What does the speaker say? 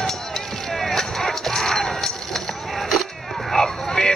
अबे।